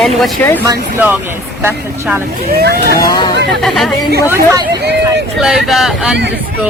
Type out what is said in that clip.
And what's yours? Mine's long, it's Becca Chalakee. And then what's yours? Clover underscore.